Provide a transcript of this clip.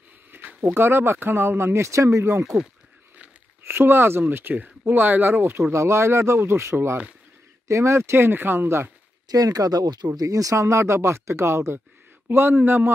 O Qarabağ kanalından neçə milyon kub su lazımdır ki, bu layları oturdu. Laylar da udur suları. Deməli, texnika da oturdu. İnsanlar da batdı, qaldı. Bunların nə